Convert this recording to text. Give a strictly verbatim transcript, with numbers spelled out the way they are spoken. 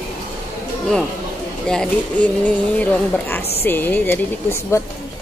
Nah, jadi ini ruang ber-A C, jadi ini khusus buat.